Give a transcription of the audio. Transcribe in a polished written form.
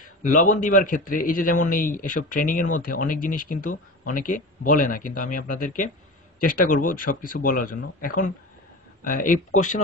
লবণ দিবার ক্ষেত্রে এই যে যেমন এসব ট্রেনিংয়ের মধ্যে অনেক জিনিস কিন্তু অনেকে বলে না, কিন্তু আমি আপনাদেরকে চেষ্টা করব সব কিছু বলার জন্য। এখন এই কোশ্চেন।